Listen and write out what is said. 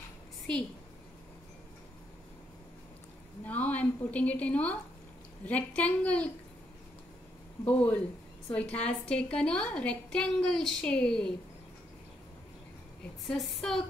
See, now I am putting it in a rectangle bowl. So it has taken a rectangle shape. It's a circle.